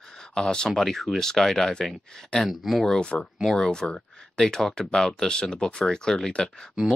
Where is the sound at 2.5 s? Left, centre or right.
Centre.